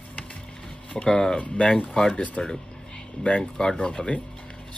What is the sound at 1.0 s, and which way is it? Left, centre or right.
Speech, left.